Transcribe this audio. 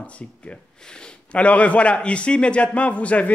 Alors voilà, ici immédiatement vous avez